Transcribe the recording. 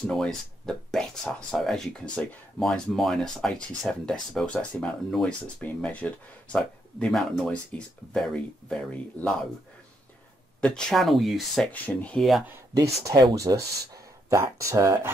Noise, the better. So as you can see, mine's minus 87 decibels. That's the amount of noise that's being measured. So the amount of noise is very, very low. The channel use section here, this tells us that